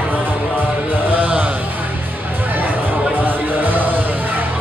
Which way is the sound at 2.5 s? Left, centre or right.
Right.